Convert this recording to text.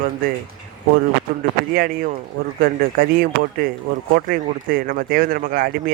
வந்து ஒரு துண்டு பிரியாணியும் ஒரு துண்டு கறியும் போட்டு ஒரு கோட்டரையும் கொடுத்து நம்ம தேவேந்திர மக்களை அடிமை.